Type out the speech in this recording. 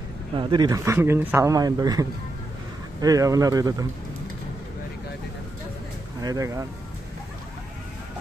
Nah, itu di depan kayaknya Salma itu. Iya benar itu tuh. Nah, itu kan.